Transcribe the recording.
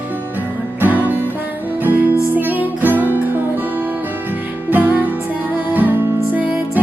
โปรดรับฟังเสียงของคน รักเธอเธอจะ